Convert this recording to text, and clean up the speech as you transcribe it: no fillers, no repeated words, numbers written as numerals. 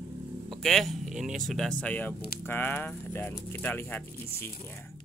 Oke, ini sudah saya buka dan kita lihat isinya.